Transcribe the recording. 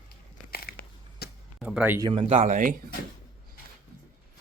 Dobra, idziemy dalej.